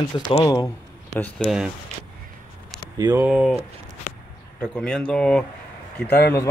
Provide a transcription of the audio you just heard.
Es todo. Yo recomiendo quitarle los